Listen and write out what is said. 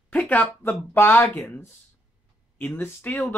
Pick up the bargains in the Steal.